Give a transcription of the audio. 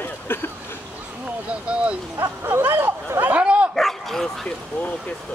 オーケスト。